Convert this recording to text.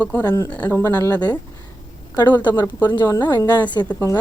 ரொம்ப நல்லது. கடுகு உளுத்தம் பருப்பு பொரிஞ்ச உடனே வெங்காயம் சேர்த்துக்கோங்க.